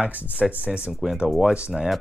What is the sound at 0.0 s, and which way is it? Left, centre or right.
Speech, right.